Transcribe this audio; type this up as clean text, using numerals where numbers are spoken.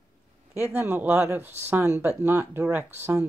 Gave them a lot of sun, but not direct sun.